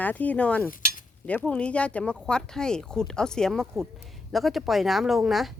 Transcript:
าที่นอน เดี๋ยวพรุ่งนี้ย่าจะมาควัดให้ขุดเอาเสียมมาขุด แล้วก็จะปล่อยน้ำลงนะ